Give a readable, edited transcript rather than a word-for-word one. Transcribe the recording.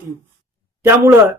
त्यामुळं.